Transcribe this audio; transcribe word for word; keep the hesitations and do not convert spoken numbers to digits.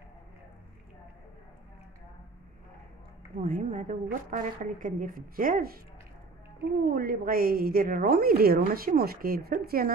المهم هذا هو الطريقة اللي كندير في الدجاج، واللي بغى يدير الرومي يديرو ماشي مشكل، فهمتي؟ أنا.